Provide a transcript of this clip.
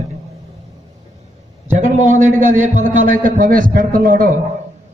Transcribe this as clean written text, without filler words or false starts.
జగన్మోహన్ రెడ్డి గారు ఏ పథకాలు అయితే ప్రవేశపెడుతున్నాడో.